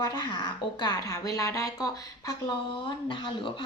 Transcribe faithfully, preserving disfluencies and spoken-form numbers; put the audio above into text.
ว่าถ้าหาโอกาสหาเวลาได้ก็พักร้อนนะคะ หรือว่า